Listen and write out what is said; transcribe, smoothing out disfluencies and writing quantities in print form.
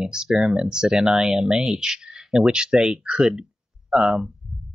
Experiments at NIMH in which they could